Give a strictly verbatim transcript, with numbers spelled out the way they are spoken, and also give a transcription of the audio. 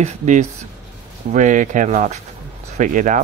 If this way cannot figure it out.